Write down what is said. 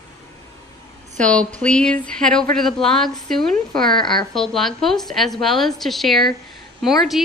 So please head over to the blog soon for our full blog post, as well as to share more